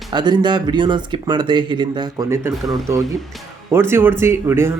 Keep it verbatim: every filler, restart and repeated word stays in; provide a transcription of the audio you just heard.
ಅದರಿಂದ ವಿಡಿಯೋನ ಸ್ಕಿಪ್ ಮಾಡದೆ ಇಲ್ಲಿಂದ ಕೊನೆ ತನಕ ನೋಡ್ತಾ ಹೋಗಿ. ಓಡಿಸಿ ಓಡಿಸಿ ವಿಡಿಯೋನ.